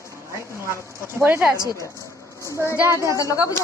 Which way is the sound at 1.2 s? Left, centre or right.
Right.